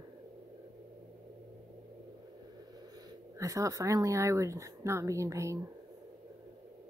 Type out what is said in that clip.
I thought finally I would not be in pain.